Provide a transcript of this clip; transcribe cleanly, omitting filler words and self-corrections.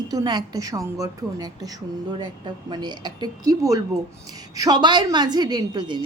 তো না একটা সংগঠন, একটা সুন্দর একটা মানে একটা কি বলবো, সবাইয়ের মাঝে ডেন্টোজেনিক্স।